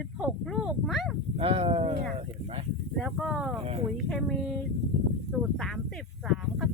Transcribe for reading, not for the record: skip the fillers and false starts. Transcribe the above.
16 ลูกมั้ง เออ เนี่ย เห็นไหม แล้วก็ เออ ปุ๋ยเคมีสูตร33กระ